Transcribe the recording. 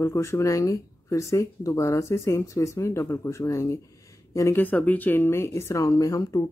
double crochet बनाएंगे, फिर से दोबारा से सेम स्पेस में डबल क्रोशिया बनाएंगे, यानी कि सभी चेन में इस राउंड में हम 2